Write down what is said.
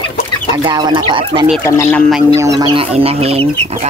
Agawan ako at nandito na naman yung mga inahin.